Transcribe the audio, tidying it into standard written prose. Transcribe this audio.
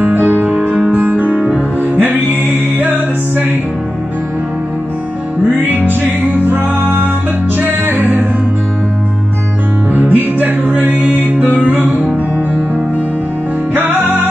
Every year the same, reaching from a chair, he decorate the room.